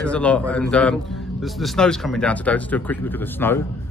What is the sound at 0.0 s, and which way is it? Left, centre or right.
A man's voice, centre.